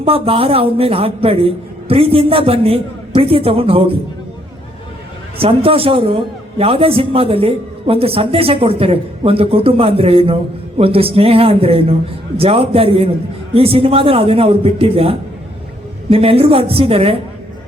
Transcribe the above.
ತುಂಬ ಭಾರ ಅವನ ಮೇಲೆ ಹಾಕಬೇಡಿ. ಪ್ರೀತಿಯಿಂದ ಬನ್ನಿ, ಪ್ರೀತಿ ತಗೊಂಡು ಹೋಗಿ. ಸಂತೋಷ್ ಅವರು ಯಾವುದೇ ಸಿನಿಮಾದಲ್ಲಿ ಒಂದು ಸಂದೇಶ ಕೊಡ್ತಾರೆ. ಒಂದು ಕುಟುಂಬ ಅಂದರೆ ಏನು, ಒಂದು ಸ್ನೇಹ ಅಂದರೆ ಏನು, ಜವಾಬ್ದಾರಿ ಏನು ಅಂತ. ಈ ಸಿನಿಮಾದಲ್ಲಿ ಅದನ್ನು ಅವ್ರು ಬಿಟ್ಟಿಲ್ಲ, ನಿಮ್ಮೆಲ್ರಿಗೂ ಅರ್ಪಿಸಿದ್ದಾರೆ.